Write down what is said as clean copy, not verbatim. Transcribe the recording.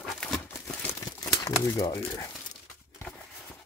What do we got here?